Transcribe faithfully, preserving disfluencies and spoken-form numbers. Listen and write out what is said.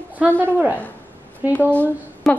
さんドルぐらい ?スリー dollars? まあ。